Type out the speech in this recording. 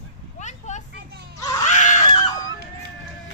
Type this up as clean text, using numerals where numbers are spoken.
One person.